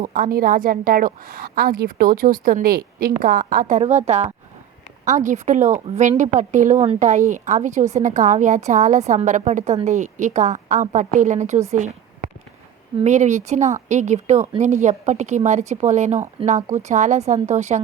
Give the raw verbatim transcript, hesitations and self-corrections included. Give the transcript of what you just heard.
అని రాజు అంటాడు. ఆ గిఫ్ట్ చూస్తుంది. ఇంకా ఆ తర్వాత ఆ గిఫ్ట్లో వెండి పట్టీలు ఉంటాయి. అవి చూసిన కావ్య చాలా సంబరపడుతుంది. ఇక ఆ పట్టీలను చూసి, మీరు ఇచ్చిన ఈ గిఫ్ట్ నేను ఎప్పటికీ మర్చిపోలేను, నాకు చాలా సంతోషంగా.